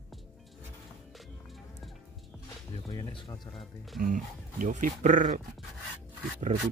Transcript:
Ya kaya nek serat-serate. Yo fiber. Fiber.